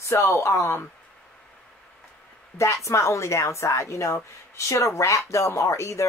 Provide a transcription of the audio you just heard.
So, that's my only downside, you know. Should have wrapped them or either